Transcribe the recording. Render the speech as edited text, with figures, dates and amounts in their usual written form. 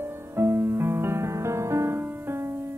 (no speech)